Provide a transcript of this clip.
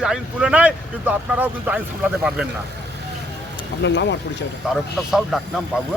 আইন তুলে নেয়, কিন্তু আপনারাও কিন্তু আইন সামলাতে পারবেন না। আপনার নাম আর পরিচয়টা? তারকনাথ সাউ, ডাকনাম বাবুয়া।